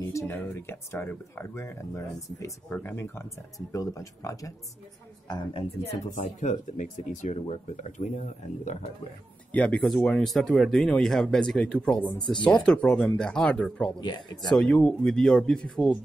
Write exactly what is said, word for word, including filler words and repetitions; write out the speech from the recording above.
Need to know to get started with hardware and learn some basic programming concepts and build a bunch of projects, um, and some simplified code that makes it easier to work with Arduino and with our hardware. Yeah, because when you start with Arduino, you have basically two problems: the software problem, the hardware problem. Yeah, exactly. So you, with your beautiful